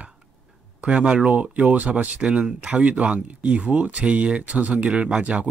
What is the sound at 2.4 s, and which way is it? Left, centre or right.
Speech, right.